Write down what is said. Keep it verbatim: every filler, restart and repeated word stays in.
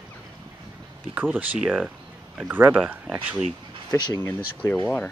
Be cool to see a, a greba actually fishing in this clear water.